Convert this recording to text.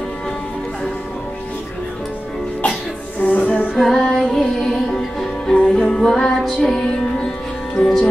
Skies are crying, I am watching.